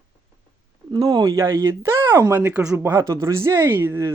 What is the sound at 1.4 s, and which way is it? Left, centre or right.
Speech, right.